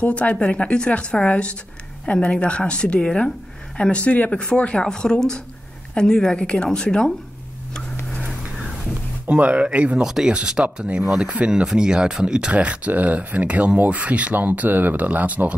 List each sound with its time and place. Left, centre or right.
0.0 s speech: left
9.3 s speech: centre
10.0 s speech: centre; by 15.5 s right